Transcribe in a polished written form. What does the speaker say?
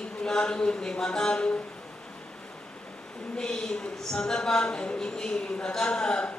కులాలు, ఇన్ని మతాలు, ఇన్ని సందర్భాలు, ఇన్ని రకాల.